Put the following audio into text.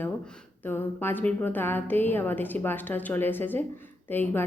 তো 5 মিনিট পর দাঁড়াতেই আবার দেখছি বাসটা চলে এসেছে। তো এই বাস।